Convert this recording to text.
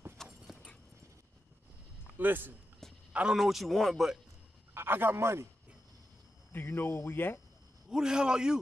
Listen, I don't know what you want, but I got money. Do you know where we at? Who the hell are you?